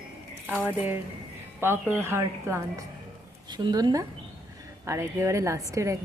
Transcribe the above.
আমাদের purple heart plant, সুন্দর না? আর একেবারে লাস্টের এক।